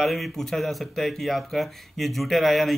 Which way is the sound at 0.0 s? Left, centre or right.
Centre.